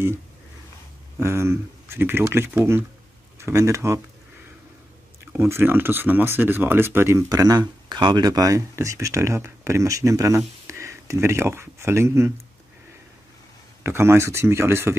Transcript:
Für den Pilotlichtbogen verwendet habe. Und für den Anschluss von der Masse, das war alles bei dem Brennerkabel dabei, das ich bestellt habe, bei dem Maschinenbrenner. Den werde ich auch verlinken. Da kann man eigentlich so ziemlich alles verwenden.